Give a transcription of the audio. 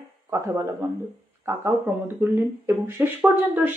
কথা বলা বন্ধ। কাকাও প্রমোদ গুললেন এবং শেষ পর্যন্ত।